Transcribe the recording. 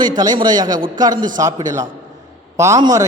தலைமுறையாக உட்கார்ந்து சாப்பிடலாம். பாமர.